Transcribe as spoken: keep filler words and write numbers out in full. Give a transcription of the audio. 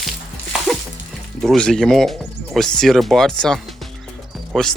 Друзі, їмо ось ці ребарця. Ось.